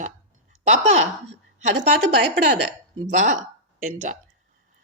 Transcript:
பாப்பா, அதை பார்த்து பயப்படாத, வா என்றான்.